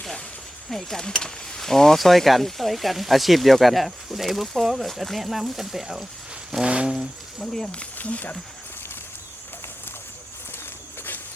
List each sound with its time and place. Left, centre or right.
0.7 s speech: centre
6.7 s a sound: right
6.9 s speech: centre
7.9 s speech: left